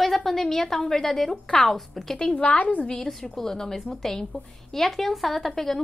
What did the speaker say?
Depois da pandemia tá um verdadeiro caos, porque tem vários vírus circulando ao mesmo tempo e a criançada tá pegando.